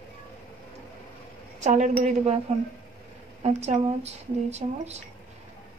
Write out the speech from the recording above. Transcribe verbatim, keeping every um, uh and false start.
চালের গুঁড়ি দেবো এখন এক চামচ, দুই চামচ।